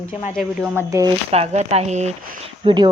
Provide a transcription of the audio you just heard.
तुमचे माझ्या व्हिडिओमध्ये स्वागत आहे. व्हिडिओ.